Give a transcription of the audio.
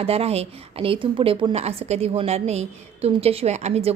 आधार आहे आणि इथून पुढे पुन्हा असं कधी होणार नाही. तुमच्याशिवाय आम्ही जगू.